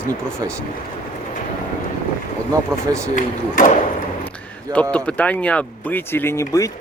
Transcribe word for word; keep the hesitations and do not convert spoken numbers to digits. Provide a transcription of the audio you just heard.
Професії. Е, Одна професія і друга. Я... Тобто питання быть или не быть.